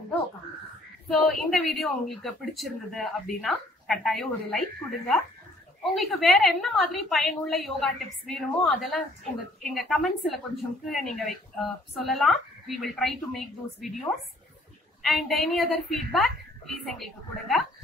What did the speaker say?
வந்து உட்காந்து. ஸோ இந்த வீடியோ உங்களுக்கு பிடிச்சிருந்தது அப்படின்னா கட்டாயம் ஒரு லைக் கொடுங்க. உங்களுக்கு வேற என்ன மாதிரி பயனுள்ள யோகா டிப்ஸ் வேணுமோ அதெல்லாம் எங்க கமெண்ட்ஸ்ல கொஞ்சம் கீழே நீங்க சொல்லலாம். We will try to make those videos. And any other feedback please எங்களுக்கு கொடுங்க.